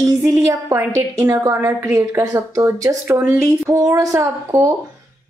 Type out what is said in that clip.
Easily आप pointed inner corner create कर सकते हो। जस्ट ओनली थोड़ा सा आपको।